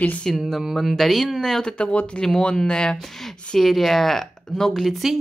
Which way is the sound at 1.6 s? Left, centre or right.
Left.